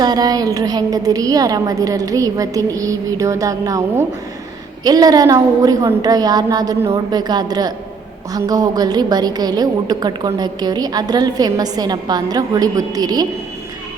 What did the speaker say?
ನಮಸ್ಕಾರ ಎಲ್ಲರೂ, ಹೆಂಗದಿರಿ? ಆರಾಮದಿರಲ್ರಿ? ಇವತ್ತಿನ ಈ ವಿಡಿಯೋದಾಗ ನಾವು ಎಲ್ಲರ ನಾವು ಊರಿಗೆ ಹೊಂಟ್ರೆ ಯಾರನ್ನಾದ್ರೂ ನೋಡ್ಬೇಕಾದ್ರೆ ಹಂಗೆ ಹೋಗಲ್ರಿ, ಬರೀ ಕೈಲೇ ಊಟಕ್ಕೆ ಕಟ್ಕೊಂಡು ಹೊಕ್ಕೇವ್ರಿ. ಅದ್ರಲ್ಲಿ ಫೇಮಸ್ ಏನಪ್ಪ ಅಂದ್ರೆ ಹುಳಿ ಬುತ್ತಿ ರೀ.